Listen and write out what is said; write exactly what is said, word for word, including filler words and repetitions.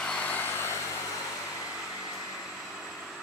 (no speech)